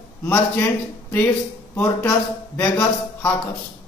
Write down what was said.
merchants, priests, porters, beggars, hawkers.